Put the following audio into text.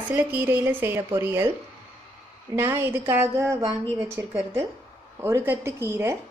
பசலைக்கீரையில் செய்கிற பொரியல். நான் இதுக்காக வாங்கி வச்சிருக்கிறது ஒரு கட்டு கீரை.